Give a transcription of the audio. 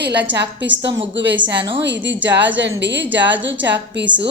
ఇలా చాక్ పీస్తో ముగ్గు వేశాను. ఇది జాజ్ అండి, జాజు చాక్ పీసు.